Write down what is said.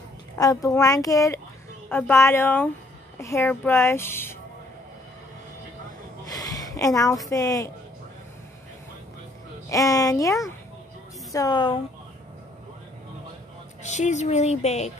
A blanket, a bottle, a hairbrush, an outfit, and yeah, so she's really big.